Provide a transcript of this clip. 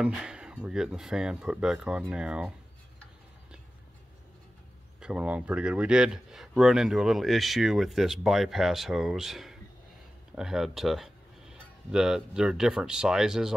We're getting the fan put back on now. Coming along pretty good. We did run into a little issue with this bypass hose. I had to, there are different sizes.